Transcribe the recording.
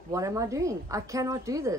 What am I doing? I cannot do this.